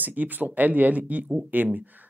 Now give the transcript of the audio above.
Psyllium.